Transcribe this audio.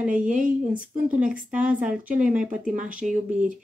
ei în sfântul extaz al celei mai pătimașe iubiri.